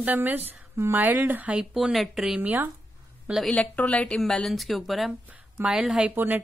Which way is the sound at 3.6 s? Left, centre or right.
Left.